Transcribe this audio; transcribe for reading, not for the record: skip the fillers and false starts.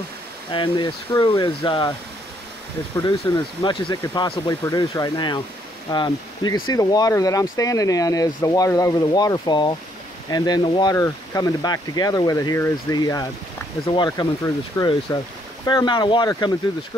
And the screw is producing as much as it could possibly produce right now. You can see the water that I'm standing in is the water over the waterfall, and then the water coming back together with it here is the water coming through the screw. So fair amount of water coming through the screw.